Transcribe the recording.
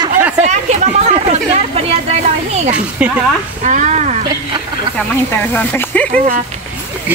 O sea que vamos a rodear para ir a traer la vejiga. Ajá. Ah. Que sea más interesante. Ajá.